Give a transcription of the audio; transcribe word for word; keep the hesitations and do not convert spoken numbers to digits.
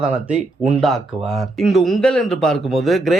சமாதானத்தை உண்டாக்குவார். இங்கு உங்கள் என்று பார்க்கும்போது.